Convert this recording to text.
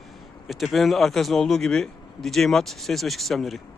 Ve tepenin arkasında olduğu gibi DJ Mat ses ve ışık sistemleri.